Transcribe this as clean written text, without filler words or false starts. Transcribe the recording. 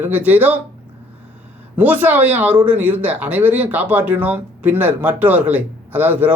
நெருங்க செய்தோம். மூசாவையும் அவருடன் இருந்த அனைவரையும் காப்பாற்றினோம். பின்னர் மற்றவர்களை, அதாவது